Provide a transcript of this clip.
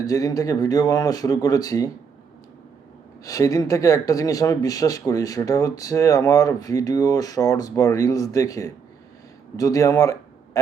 যেদিন থেকে ভিডিও বানানো শুরু করেছি সেদিন থেকে একটা জিনিস আমি বিশ্বাস করি, সেটা হচ্ছে আমার ভিডিও, শর্টস বা রিলস দেখে যদি আমার